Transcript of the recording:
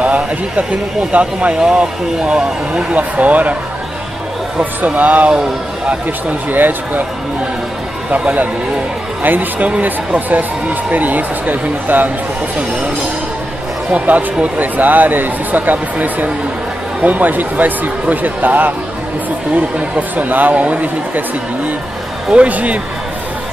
A gente está tendo um contato maior com o mundo lá fora, o profissional, a questão de ética com o trabalhador. Ainda estamos nesse processo de experiências que a Júnior está nos proporcionando, contatos com outras áreas, isso acaba influenciando como a gente vai se projetar no futuro como profissional, aonde a gente quer seguir. Hoje,